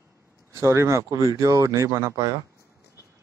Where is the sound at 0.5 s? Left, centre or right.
Right.